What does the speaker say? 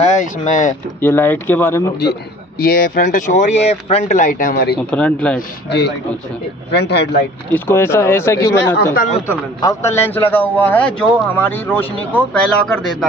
है इसमें। ये लाइट के बारे में? जी, ये फ्रंट शोर, ये फ्रंट लाइट है हमारी। फ्रंट लाइट जी। अच्छा, फ्रंट हेडलाइट। इसको ऐसा ऐसा क्यों बनाते हैं? अवतल लेंस लगा हुआ है जो हमारी रोशनी को फैला कर देता।